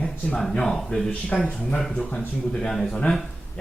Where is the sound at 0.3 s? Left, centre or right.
Centre.